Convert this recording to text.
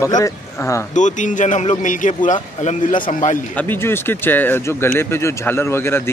बकरे, हाँ। 2-3 जन हम लोग मिलके पूरा अल्हम्दुलिल्लाह संभाल लिए। अभी जो इसके जो गले पे जो झालर वगैरह।